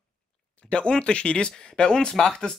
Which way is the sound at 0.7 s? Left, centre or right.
Left.